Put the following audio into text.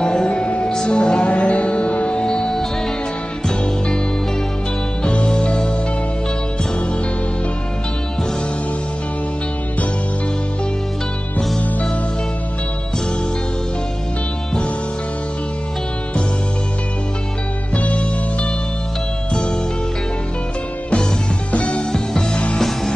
Tonight.